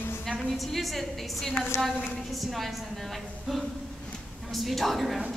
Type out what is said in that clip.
You never need to use it. They see another dog and make the kissing noise, and they're like, oh, there must be a dog around.